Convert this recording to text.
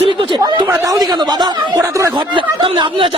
Civic বলছে তোমরা দাওনি কেন বাধা, ওরা তোমরা ঘর, তার মানে আপনারা।